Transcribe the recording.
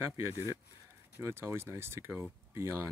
Happy I did it. You know, it's always nice to go beyond.